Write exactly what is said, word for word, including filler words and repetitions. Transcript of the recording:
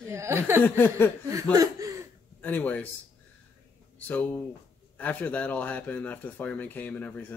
Yeah. But anyways, so after that all happened, after the firemen came and everything.